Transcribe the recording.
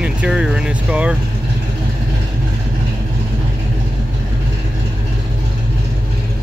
Interior in this car.